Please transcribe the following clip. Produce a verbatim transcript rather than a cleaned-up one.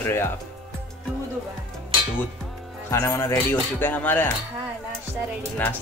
रहे आप? दूध उबाल। दूध। खाना वाना रेडी हो चुका है हमारा? हाँ, नाश्ता रेडी। नाश्ता।